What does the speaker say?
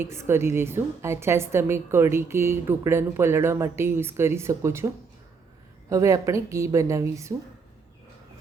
Mix કરી લઈશું. આ છાશ તમે કઢી કે ઢોકળાનું પલાળવા માટે યુઝ કરી શકો છો. હવે આપણે ઘી બનાવીશું.